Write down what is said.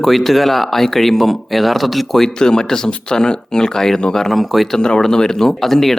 കൊയ്ത്തുകാല ആയി കഴിയുമ്പം യഥാർത്ഥത്തിൽ കൊയ്ത്ത് മറ്റ് സംസ്ഥാനങ്ങൾക്കായിരുന്നു. കാരണം കൊയ്ത്തന്ത്രം അവിടെ നിന്ന് വരുന്നു. അതിന്റെ.